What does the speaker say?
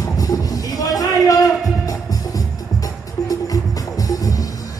B-Boy Mayo.